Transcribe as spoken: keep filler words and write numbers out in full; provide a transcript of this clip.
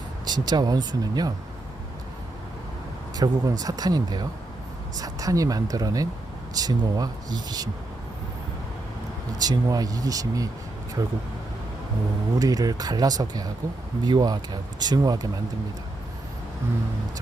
진짜 원수는요, 결국은 사탄인데요. 사탄이 만들어낸 증오와 이기심. 이 증오와 이기심이 결국 우리를 갈라서게 하고 미워하게 하고 증오하게 만듭니다. 음,